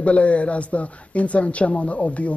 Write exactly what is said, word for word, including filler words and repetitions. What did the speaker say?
Elegbeleye as the interim chairman of the.